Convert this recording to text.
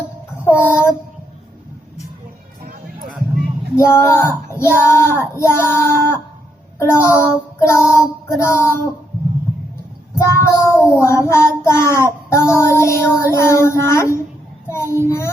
ขด เหยาะเหยาะเหยาะ กลบกลบกลบ เจ้าหัวผักกาดโตเร็วเร็วนะ ใจนะ